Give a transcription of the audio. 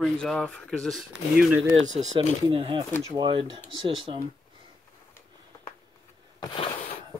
Rings off because this unit is a 17.5 inch wide system.